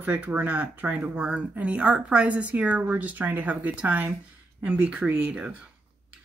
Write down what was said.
We're not trying to earn any art prizes here. We're just trying to have a good time and be creative.